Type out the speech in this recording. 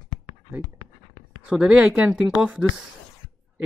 right? So the way I can think of this